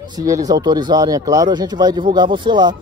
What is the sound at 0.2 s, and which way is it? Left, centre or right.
Speech, centre.